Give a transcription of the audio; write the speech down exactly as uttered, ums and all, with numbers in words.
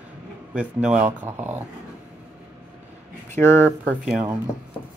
with no alcohol. Pure perfume.